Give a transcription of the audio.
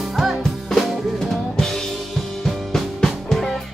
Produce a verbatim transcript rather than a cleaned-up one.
All right.